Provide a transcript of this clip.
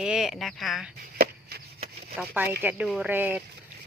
นะคะ ต่อไปจะดูแล